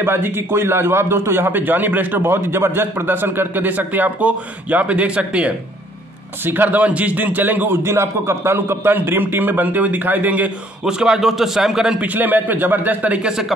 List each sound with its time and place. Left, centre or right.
0.0 s a man's voice: right
6.4 s a man's voice: right
6.8 s a man's voice: right
7.8 s a man's voice: right
8.9 s a man's voice: right
10.9 s a man's voice: centre
12.0 s a man's voice: right
13.2 s a man's voice: centre